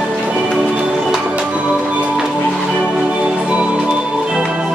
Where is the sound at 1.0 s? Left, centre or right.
Centre.